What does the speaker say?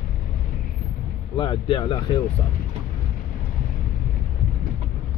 الله يعدي على خير وصافي.